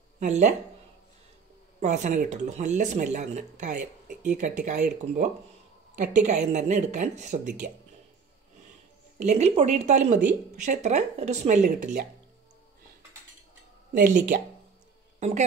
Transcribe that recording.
നല്ല വാസന കിട്ടുള്ളൂ, നല്ല സ്മെല്ലാണ് കായം. ഈ കട്ടിക്കായ എടുക്കുമ്പോൾ കട്ടിക്കായം തന്നെ എടുക്കാൻ ശ്രദ്ധിക്കുക. അല്ലെങ്കിൽ പൊടിയെടുത്താലും മതി, പക്ഷേ ഇത്ര ഒരു സ്മെല്ല് കിട്ടില്ല. നെല്ലിക്ക നമുക്ക്.